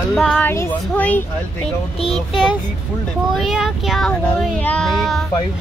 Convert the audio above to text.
बारिश हुई इतनी तेज, होया क्या होया।